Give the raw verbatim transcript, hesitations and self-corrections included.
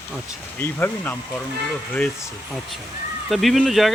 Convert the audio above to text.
আচ্ছা। এইভাবেই নামকরণগুলো হয়েছে। আচ্ছা, তা বিভিন্ন জায়গায়।